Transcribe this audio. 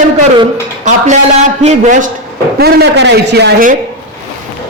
करून आपल्याला ही गोष्ट पूर्ण करायची आहे.